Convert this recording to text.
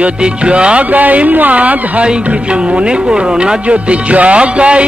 যদি জগাই মাধাই, কিছু মনে করো না, যদি জগাই।